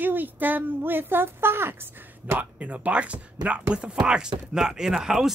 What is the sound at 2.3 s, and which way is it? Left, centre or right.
Speech, right.